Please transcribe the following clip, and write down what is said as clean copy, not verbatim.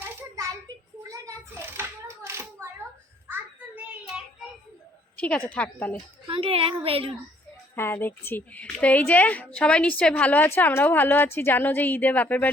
ডালটি খুলে গেছে, কি করে করবো বলো? আর তো নেই, একটাই ছিল। ঠিক আছে, থাক তাহলে। আমাকে রাখো বেলুন। হ্যাঁ, দেখছি। তো এই যে সবাই নিশ্চয়ই ভালো আছে, আমরাও ভালো আছি। জানো যে ঈদে বাপের বাড়ি।